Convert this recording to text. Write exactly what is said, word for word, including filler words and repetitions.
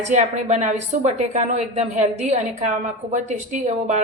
આજે આપણે બનાવીશું બટેકાનો એકદમ હેલ્ધી અને ખાવામાં ખૂબ જ ટેસ્ટી એવો.